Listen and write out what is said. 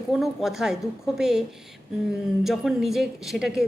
কোনো কথায় দুঃখ পেয়ে যখন নিজে সেটাকে।